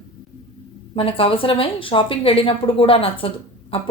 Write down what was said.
మనకు అవసరమై షాపింగ్ వెళ్ళినప్పుడు కూడా నచ్చదు. అప్పుడు.